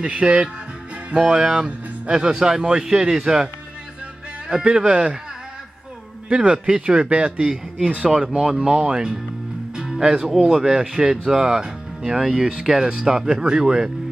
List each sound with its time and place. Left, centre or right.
0.0 s speech: right
4.5 s speech: centre
6.2 s speech: right
12.2 s speech: centre
13.0 s speech: centre